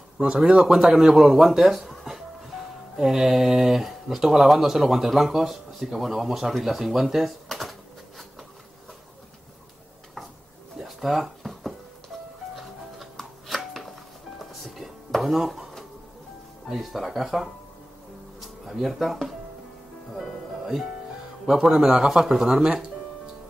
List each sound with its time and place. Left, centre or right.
0.2 s a man's voice: centre
10.8 s a sound: centre
12.5 s music: centre
14.4 s a sound: centre
16.6 s speech: centre
20.2 s music: centre
21.5 s a man's voice: centre
22.6 s a man's voice: centre